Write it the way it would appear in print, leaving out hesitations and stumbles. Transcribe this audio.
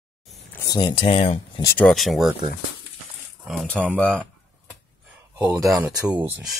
Flint Tam, construction worker. You know what I'm talking about? Holding down the tools and shit.